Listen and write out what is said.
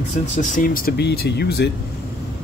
Consensus seems to be to use it.